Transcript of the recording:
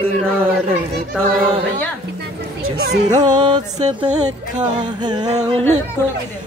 रहता है, जिस रोज से देखा है उनको।